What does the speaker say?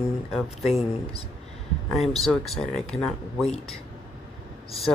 Of things. I am so excited. I cannot wait. So.